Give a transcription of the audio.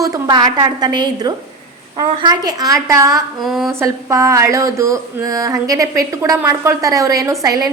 ತುಂಬ ಆಟ ಆಡ್ತಾನೇ ಇದ್ದರು. ಹಾಗೆ ಆಟ, ಸ್ವಲ್ಪ ಅಳೋದು, ಹಾಗೇನೆ ಪೆಟ್ಟು ಕೂಡ ಮಾಡ್ಕೊಳ್ತಾರೆ ಅವರು. ಏನು ಸೈಲೆಂಟ್.